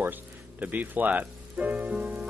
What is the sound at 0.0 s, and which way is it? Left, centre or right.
Speech, right.